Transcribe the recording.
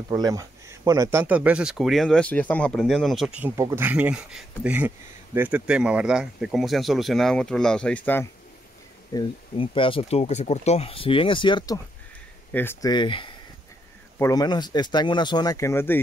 El problema. Bueno, de tantas veces cubriendo esto, ya estamos aprendiendo nosotros un poco también de este tema, ¿verdad? De cómo se han solucionado en otros lados. Ahí está un pedazo de tubo que se cortó. Si bien es cierto, por lo menos está en una zona que no es de